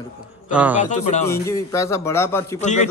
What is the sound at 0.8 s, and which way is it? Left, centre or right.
Speech, centre.